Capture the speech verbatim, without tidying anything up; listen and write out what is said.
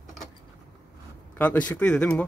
Kan ışıklıydı değil mi bu?